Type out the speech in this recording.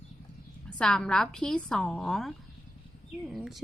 สำรับที่สอง